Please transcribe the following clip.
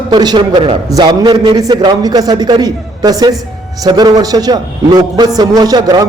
परिश्रम करणार. जामनेर नेरीचे ग्रामविकास अधिकारी तसेच सदर वर्षाच्या लोकमत समूहाच्या ग्राम.